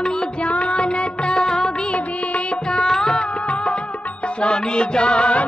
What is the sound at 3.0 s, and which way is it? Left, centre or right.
Music, left.